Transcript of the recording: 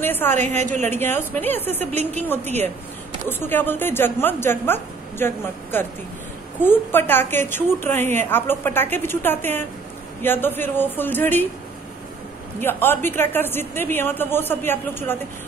इतने सारे हैं जो लड़ियां हैं उसमें नहीं ऐसे ऐसे ब्लिंकिंग होती है, तो उसको क्या बोलते हैं? जगमग जगमग जगमग करती। खूब पटाखे छूट रहे हैं। आप लोग पटाखे भी छुटाते हैं, या तो फिर वो फुलझड़ी या और भी क्रैकर्स जितने भी हैं, मतलब वो सब भी आप लोग छुड़ाते हैं।